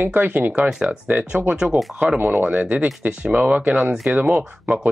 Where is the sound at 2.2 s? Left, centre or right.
Right.